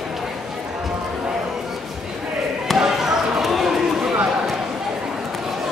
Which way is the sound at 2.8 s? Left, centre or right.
Centre.